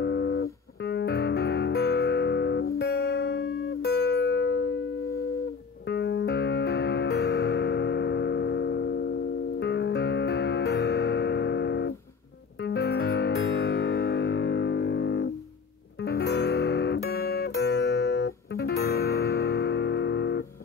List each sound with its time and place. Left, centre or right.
0.0 s music: left